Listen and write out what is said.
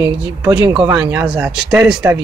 Podziękowania za 400.